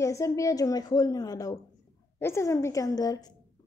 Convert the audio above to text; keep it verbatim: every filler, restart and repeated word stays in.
S M P है जो मैं खोलने वाला हूँ। इस S M P के अंदर।